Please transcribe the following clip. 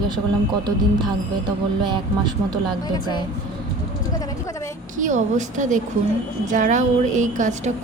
জিজ্ঞাসা করলাম কতদিন থাকবে, তো বললো 1 মাস মতো লাগবে প্রায়। কি অবস্থা দেখুন, যারা ওর এই কাজটা।